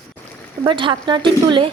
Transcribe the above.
এবার ঢাকনাটি তুলে।